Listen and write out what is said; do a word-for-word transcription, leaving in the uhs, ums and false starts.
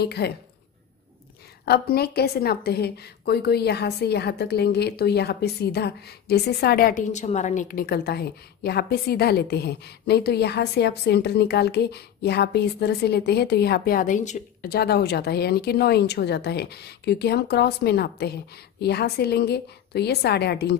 नेक है। अब नेक कैसे नापते हैं, कोई कोई यहाँ से यहाँ तक लेंगे तो यहाँ पे सीधा जैसे साढ़े आठ इंच हमारा नेक निकलता है, यहाँ पे सीधा लेते हैं। नहीं तो यहाँ से आप सेंटर निकाल के यहाँ पे इस तरह से लेते हैं तो यहाँ पे आधा इंच ज़्यादा हो जाता है, यानी कि नौ इंच हो जाता है, क्योंकि हम क्रॉस में नापते हैं। यहाँ से लेंगे तो ये साढ़े आठ इंच।